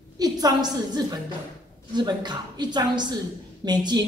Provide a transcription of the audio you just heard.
一张是日本的日本卡，一张是美金。